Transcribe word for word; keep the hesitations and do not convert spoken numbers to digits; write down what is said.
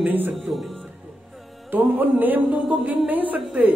नहीं सकते, तुम उन नेमतों को गिन नहीं सकते।